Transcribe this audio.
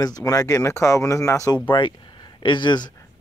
When I get in the car when it's not so bright, it's just.